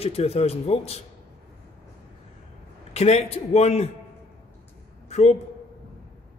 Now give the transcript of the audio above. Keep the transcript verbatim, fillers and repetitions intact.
To a thousand volts. Connect one probe.